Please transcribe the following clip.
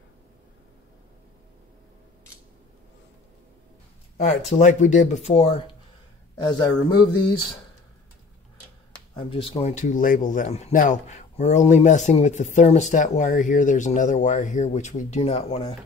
All right, so like we did before, as I remove these, I'm just going to label them. Now, we're only messing with the thermostat wire here. There's another wire here, which we do not want to